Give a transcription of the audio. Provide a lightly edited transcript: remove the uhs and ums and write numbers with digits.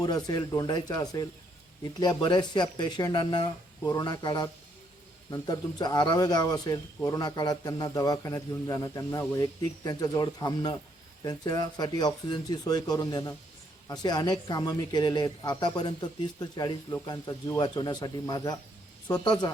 असेल, दोंडाईचा असेल, इथल्या बऱ्याचशा पेशंटांना कोरोना काळात, नंतर तुमचं आरावे गाव असेल, कोरोना काळात त्यांना दवाखान्यात घेऊन जाणं, त्यांना वैयक्तिक त्यांच्याजवळ थांबणं, त्यांच्यासाठी ऑक्सिजनची सोय करून देणं, असे अनेक कामं मी केलेले आहेत. आतापर्यंत 30 ते 40 लोकांचा जीव वाचवण्यासाठी माझा स्वतःचा.